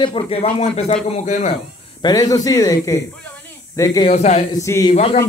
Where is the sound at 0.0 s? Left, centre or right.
Left.